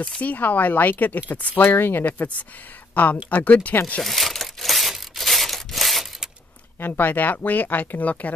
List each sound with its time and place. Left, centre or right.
0.2 s speech: left
1.6 s speech: left
2.0 s speech: left
2.9 s a sound: left
3.3 s speech: left
4.0 s crumpling: centre
6.8 s speech: left